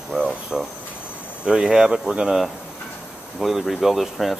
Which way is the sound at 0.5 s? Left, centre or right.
Centre.